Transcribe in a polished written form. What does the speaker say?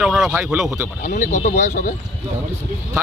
ওনারা ভাই হলেও হতে পারে। আনুমানিক কত বয়স হবে?